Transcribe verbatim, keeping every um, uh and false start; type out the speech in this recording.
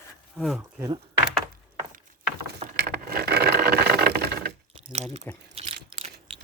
เออโอเคละ ไว้นี่กัน.